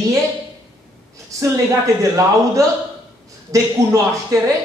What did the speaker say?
Sunt legate de laudă, de cunoaștere.